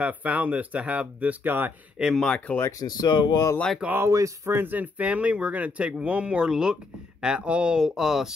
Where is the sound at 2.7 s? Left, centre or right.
Left.